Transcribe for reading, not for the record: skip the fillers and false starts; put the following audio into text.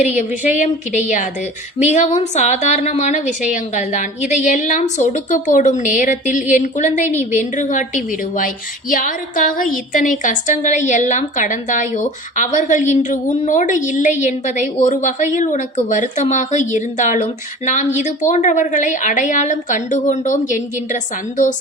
பெரிய விஷயம் கிடையாது. மிகவும் சாதாரணமான விஷயங்கள்தான். இதையெல்லாம் சொடுக்கு போடும் நேரத்தில் என் குழந்தை நீ வென்று காட்டி விடுவாய். யாருக்காக இத்தனை கஷ்டங்களை எல்லாம் கடந்தாயோ அவர்கள் இன்று உன்னோடு இல்லை என்பதை ஒரு வகையில் உனக்கு வருத்தமாக இருந்தாலும் நாம் இது போன்றவர்களை அடையாளம் கண்டுகொண்டோம் என்கின்ற சந்தோஷம்.